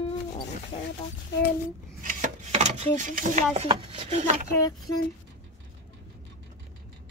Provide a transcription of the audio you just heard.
I don't care about him. Okay, this is Lassie. He's not Flynn.